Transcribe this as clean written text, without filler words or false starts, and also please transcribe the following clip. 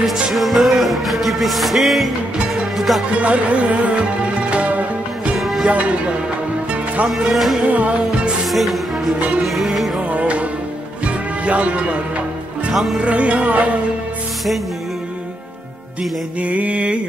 Çığlık gibisin dudaklarımda. Yalvar Tanrı'ya seni dileniyor. Yalvar Tanrı'ya seni dileniyor.